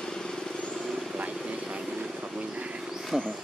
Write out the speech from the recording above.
កន្លែងគ្នាច្រើនថតមួយណា។